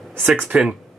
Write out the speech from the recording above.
6-pin.